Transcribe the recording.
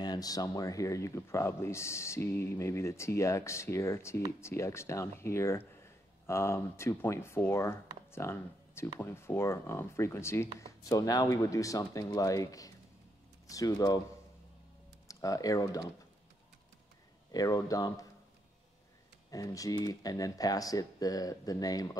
And somewhere here you could probably see maybe the TX here, TX down here, 2.4, it's on 2.4 frequency. So now we would do something like sudo airodump ng, and then pass it the name